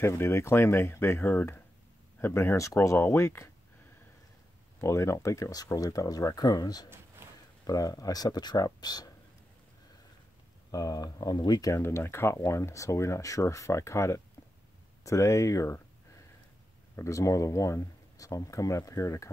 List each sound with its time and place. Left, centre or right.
0.0 s speech: left
4.8 s speech: left
10.7 s speech: left
11.7 s speech: left
16.9 s speech: left